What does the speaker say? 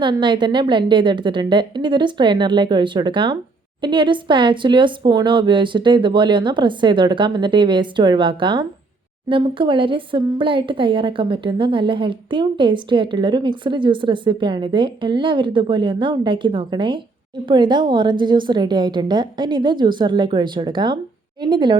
നന്നായി തന്നെ ബ്ലെൻഡ് ചെയ്തെടുത്തിട്ടുണ്ട്. ഇനി ഇതൊരു സ്ട്രെയിനറിലേക്ക് ഒഴിച്ചു കൊടുക്കാം. ഇനി ഒരു സ്പാച്ചുലയോ സ്പൂണോ ഉപയോഗിച്ചിട്ട് ഇതുപോലെ ഒന്ന് പ്രസ് ചെയ്ത് കൊടുക്കാം. എന്നിട്ട് ഈ വേസ്റ്റ് ഒഴിവാക്കാം. നമുക്ക് വളരെ സിമ്പിളായിട്ട് തയ്യാറാക്കാൻ പറ്റുന്ന നല്ല ഹെൽത്തിയും ടേസ്റ്റി ആയിട്ടുള്ളൊരു മിക്സ്ഡ് ജ്യൂസ് റെസിപ്പിയാണിത്. എല്ലാവരും ഇതുപോലെ ഒന്ന് ഉണ്ടാക്കി നോക്കണേ. ഇപ്പോഴിതാ orange juice ready ആയിട്ടുണ്ട്. ഇനി ഇത് ജ്യൂസറിലേക്ക് ഒഴിച്ചു കൊടുക്കാം. ഇനി ഇതിലോട്ട്